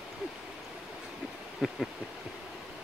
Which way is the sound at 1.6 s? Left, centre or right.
Centre.